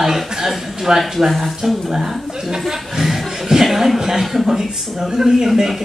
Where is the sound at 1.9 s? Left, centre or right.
Centre.